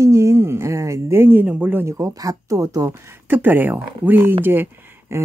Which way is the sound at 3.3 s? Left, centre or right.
Right.